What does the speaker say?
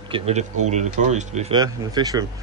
Get rid of all of the cories, to be fair, in the fish room.